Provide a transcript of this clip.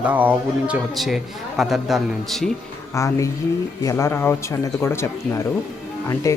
ఆవు నుంచి వచ్చే పదార్థాల నుంచి ఆ నెయ్యి ఎలా రావచ్చు అనేది కూడా చెప్తున్నారు. అంటే.